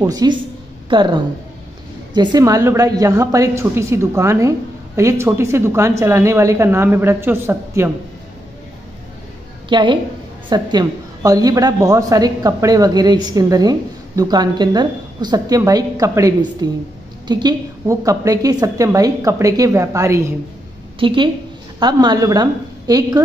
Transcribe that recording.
कोशिश कर रहा हूँ। जैसे मान लो बड़ा यहाँ पर एक छोटी सी दुकान है और ये छोटी सी दुकान चलाने वाले का नाम है बच्चों सत्यम। क्या है? सत्यम। और ये बड़ा बहुत सारे कपड़े वगैरह इसके अंदर हैं, दुकान के अंदर। वो सत्यम भाई कपड़े बेचते हैं, ठीक है। वो कपड़े के सत्यम भाई कपड़े के व्यापारी हैं, ठीक है। अब मान लो बड़ा एक